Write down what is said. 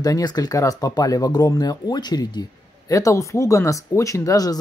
Когда несколько раз попали в огромные очереди, эта услуга нас очень даже.